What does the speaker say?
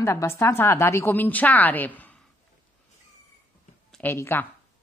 Abbastanza da ricominciare. Erika.